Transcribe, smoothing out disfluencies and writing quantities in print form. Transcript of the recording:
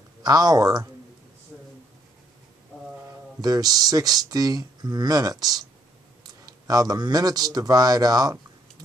Hour, there's 60 minutes. Now the minutes divide out.